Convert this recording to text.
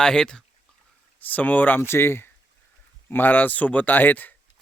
आहेत. समोर आमचे महाराज सोबत आहेत.